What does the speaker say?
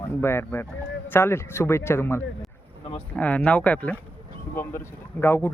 बर बर, चालेल, शुभेच्छा तुम्हाला. नमस्ते. नाव काय आपलं? शुभम दर्शक. गाव कुठलं?